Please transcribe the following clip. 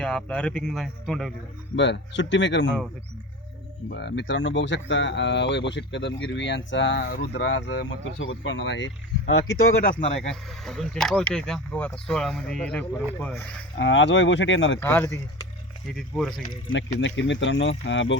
आपला रफिक तोंडवली. बर, सुट्टी मेकर म्हणून. हो, सचिन. बर, मित्रांनो, बघू शकता, वैभव शेठ कदम गिरवी यांचा रुद्रा आज मथुर सोबत पळणार आहे. कितवा गट असणार आहे काय? दोन तीन पावत्या आहेत त्या. बघू आता 16 मध्ये लवकर पळ. आज वैभव शेठ येणार आहेत का? आले ते, येते पोरं सगळी. नक्कीच नक्कीच मित्रांनो, बघू.